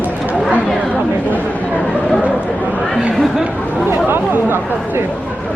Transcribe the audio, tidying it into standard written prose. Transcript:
아, 아깝지?